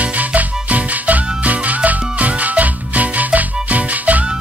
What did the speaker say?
(no speech)